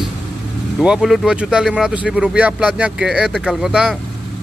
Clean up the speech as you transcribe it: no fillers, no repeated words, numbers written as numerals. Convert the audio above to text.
22.500.000 rupiah, platnya GE Tegal Kota.